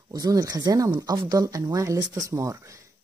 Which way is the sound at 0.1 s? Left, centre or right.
Right.